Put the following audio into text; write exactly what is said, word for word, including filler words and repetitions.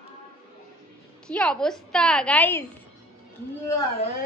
কি অবস্থা গাইজ।